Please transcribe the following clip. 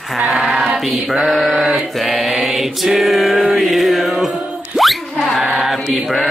Happy birthday to you. Happy birthday.